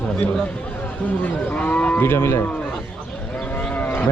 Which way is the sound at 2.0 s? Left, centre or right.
Left.